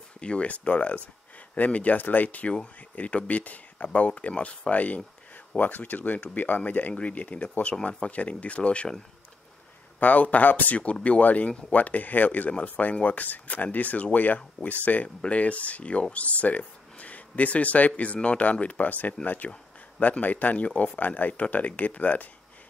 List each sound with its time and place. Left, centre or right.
0.2 s speech: left
9.9 s speech: left